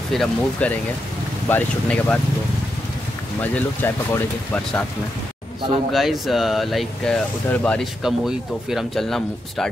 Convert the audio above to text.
फिर हम मूव करेंगे बारिश छूटने के बाद। तो मज़े लो चाय पकौड़े के बरसात में। सो गाइज उधर बारिश कम हुई तो फिर हम चलना स्टार्ट।